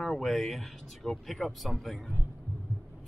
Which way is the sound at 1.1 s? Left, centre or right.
Centre.